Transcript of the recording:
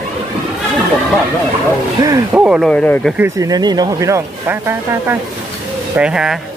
โอ้ โดย โดย ก็คือสิแนวนี้เนาะพี่น้อง ไป ไป ไป ไป ไปหา